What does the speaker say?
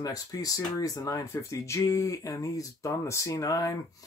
XP series, the 950G, and he's done the C9.